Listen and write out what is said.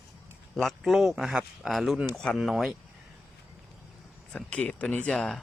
รักโลกนะครับรุ่นควันน้อย สังเกตตัวนี้จะ